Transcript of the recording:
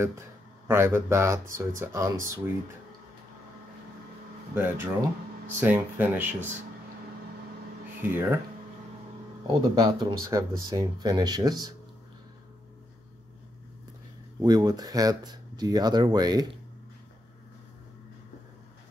Private bath, so it's an ensuite bedroom. Same finishes here. All the bathrooms have the same finishes. We would head the other way.